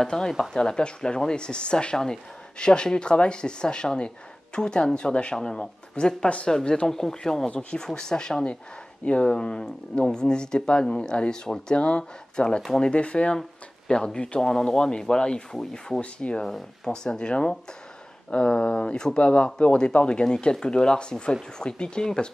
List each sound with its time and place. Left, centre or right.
0.0 s speech: centre
0.3 s speech: centre
0.6 s speech: left
11.7 s speech: left
15.5 s speech: centre
16.0 s speech: left
16.4 s speech: centre